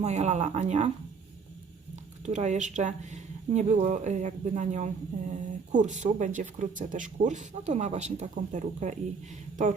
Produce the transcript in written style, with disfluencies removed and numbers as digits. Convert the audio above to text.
Moja lala Ania, która jeszcze nie było jakby na nią kursu, będzie wkrótce też kurs, no to ma właśnie taką perukę i to.